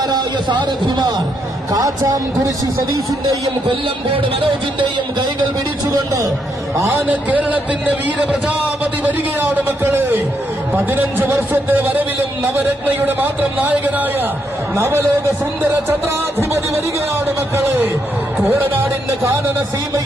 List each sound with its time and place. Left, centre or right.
0.0 s a man's voice: right
1.7 s speech: right
3.7 s speech: right
6.7 s speech: right
7.1 s a man's voice: centre
14.8 s speech: right
17.5 s a sound: right
18.4 s speech: right